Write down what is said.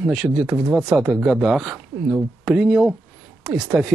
Значит, где-то в 20-х годах принял эстафету.